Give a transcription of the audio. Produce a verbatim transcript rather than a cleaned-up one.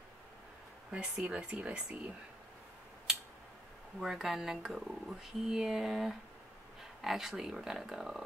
Let's see, let's see, let's see. We're gonna go here. Actually, we're gonna go.